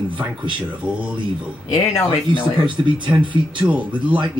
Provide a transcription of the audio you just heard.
Vanquisher of all evil. You know me Aren't you supposed to be 10 feet tall with lightning?